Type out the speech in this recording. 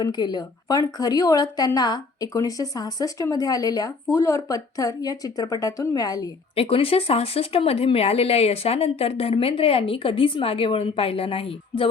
केलं. पण खरी ओळख त्यांना 1966 मध्ये आलेल्या फूल और पत्थर या चित्रपटातून मिळाली. 1966 मध्ये मिळालेल्या यशानंतर धर्मेंद्र यांनी कधीच मागे वळून पाहिलं नाही.